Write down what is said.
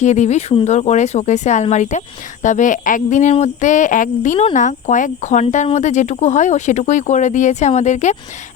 দিবি সুন্দর করে শোকেসে, আলমারিতে। তবে একদিনের মধ্যে, একদিনও না, কয়েক ঘন্টার মধ্যে যেটুকু হয় ও সেটুকুই করে দিয়েছে আমাদেরকে।